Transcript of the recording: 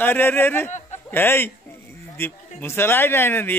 అరే అరే అరే, ఏయ్, ఇది ముసలాయన ఆయన.